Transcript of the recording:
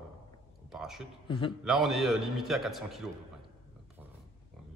au parachute. Là, on est limité à 400 kg.